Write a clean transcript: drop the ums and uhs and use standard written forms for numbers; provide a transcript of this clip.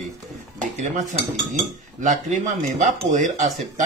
De crema chantilly, la crema me va a poder aceptar.